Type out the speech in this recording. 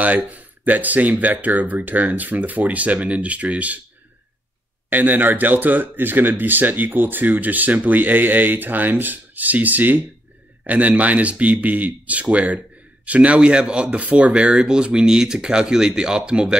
That same vector of returns from the 47 industries. And then our delta is going to be set equal to just simply AA times CC and then minus BB squared. So now we have the four variables we need to calculate the optimal vector.